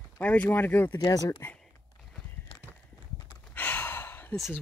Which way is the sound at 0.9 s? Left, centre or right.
Left.